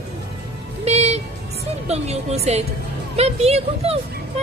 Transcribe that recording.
Men, si l ban m yon konsèy tou, m ap byen kontan.